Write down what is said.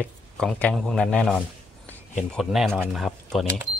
กองแก๊งพวกนั้นแน่นอน เห็นผลแน่นอนนะครับ ตัวนี้